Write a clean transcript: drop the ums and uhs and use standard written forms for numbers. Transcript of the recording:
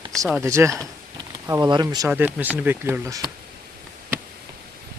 Sadece havaların müsaade etmesini bekliyorlar.